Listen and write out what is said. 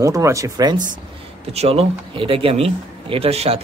Motor আছে friends. তো চলো এটাকে আমি এটার সাথে।